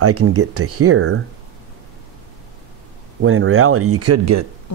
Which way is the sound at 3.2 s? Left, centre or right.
Right.